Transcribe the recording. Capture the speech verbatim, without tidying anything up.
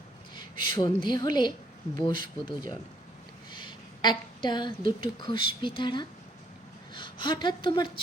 সন্ধে হলে বসবো দুজন, একটা দুটো খসবে তারা। হঠাৎ তোমার।